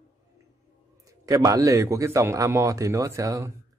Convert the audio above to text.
Cái bản lề của cái dòng Amor thì nó sẽ